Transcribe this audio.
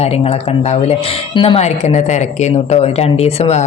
കാര്യങ്ങളൊക്കെ ഉണ്ടാവില്ലേ. എന്ന മാതിരിക്ക് തന്നെ തിരക്കേന്നു കേട്ടോ. 2 ദിവസം.